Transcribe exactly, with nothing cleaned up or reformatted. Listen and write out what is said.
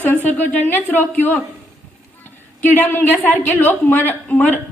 संसर्गजन्यच रोग किंवा किड्या मुंग्यासारखे लोक मर मर.